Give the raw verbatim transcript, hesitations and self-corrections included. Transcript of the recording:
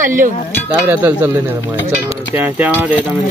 दाउरा चल चल्दैन र म चल। त्यहाँ त्यहाँबाट।